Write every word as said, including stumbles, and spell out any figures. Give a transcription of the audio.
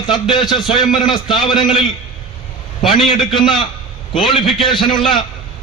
തദ്ദേശ സ്വയംഭരണ സ്ഥാപനങ്ങളിൽ പണിയെടുക്കുന്ന ക്വാളിഫിക്കേഷനുള്ള.